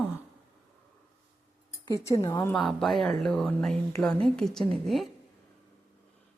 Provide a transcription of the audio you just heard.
Kitchen మా అబ్బాయి వాళ్ళు ఉన్న ఇంట్లోనే కిచెన్ ఇది.